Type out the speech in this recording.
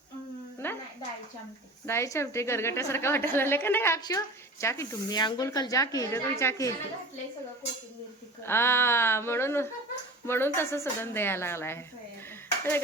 ना? नाही, डाळीची आमटी. डाळीची आमटी गरगट्यासारखं वाटायला लागलं का नाही अक्षय? जा की तुम्ही आंघोळ कल, जा की गं, जा की. घातलंय सगळं कोथिंबीर तिखट. आ, म्हणून म्हणून तसं सुगंध यायला लागलाय.